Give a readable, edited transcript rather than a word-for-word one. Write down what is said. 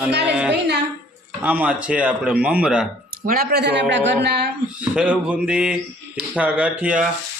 અને આમાં છે આપણે મમરા. વડાપ્રધાન આપણા ઘરના. સેવ બુંદી, તીખા ગાંઠિયા.